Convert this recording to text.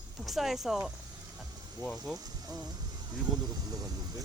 복사해서 모아서 일본으로 건너갔는데.